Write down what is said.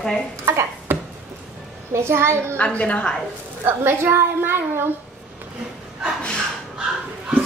Okay? Okay. Make sure hide. I'm gonna hide. Make sure hide in my room.